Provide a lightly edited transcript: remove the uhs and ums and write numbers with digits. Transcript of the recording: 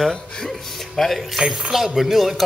Maar geen flauw benul. Ik